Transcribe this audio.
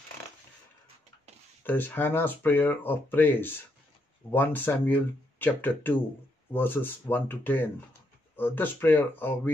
There's Hannah's prayer of praise, 1 Samuel chapter 2, verses 1 to 10. This prayer we